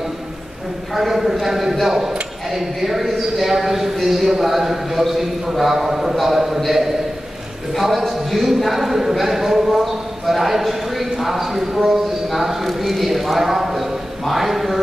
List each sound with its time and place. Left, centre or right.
0.9 s a man's voice: centre